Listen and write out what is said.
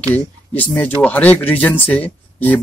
के इसमें जो हर एक रीजन से ये।